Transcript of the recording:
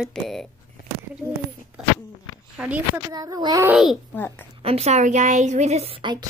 Flip it. How do you flip it out of the way? Look. I'm sorry, guys. I